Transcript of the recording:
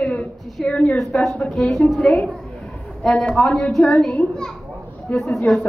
To share in your special occasion today, and on your journey, this is your